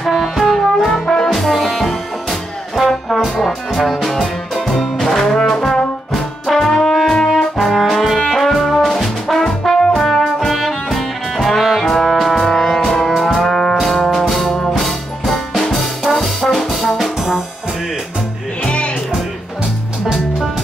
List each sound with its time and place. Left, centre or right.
0.1 s music: centre
0.5 s brass instrument: centre
1.4 s music: centre
2.7 s brass instrument: centre
10.5 s music: centre
12.1 s brass instrument: centre
13.1 s music: centre
15.3 s brass instrument: centre
17.0 s brass instrument: centre
18.6 s music: left